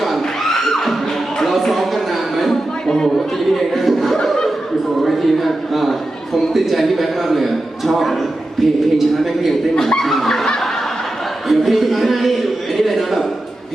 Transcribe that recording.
ก่อน เราซ้อมกันนานไหม โอ้โหเมื่อกี้นี่เองนะอยู่ฝั่งเวทีนะ อ่า ผมติดใจพี่แบ๊กมากเลยอะ ชอบเพลงช้าแม่งก็ยังเต้นอยู่ เดี๋ยวเพลงช้านี่อันนี้เลยนะแบบ